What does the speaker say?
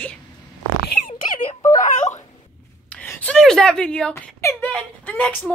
He did it, bro. So there's that video, and then the next morning.